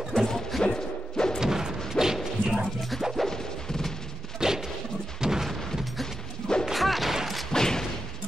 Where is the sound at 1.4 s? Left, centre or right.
Centre.